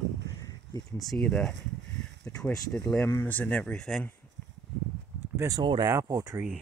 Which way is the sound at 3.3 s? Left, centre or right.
Left.